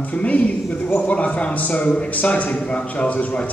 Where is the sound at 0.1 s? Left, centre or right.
Left.